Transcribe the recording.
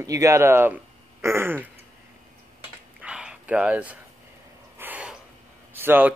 You got guys. So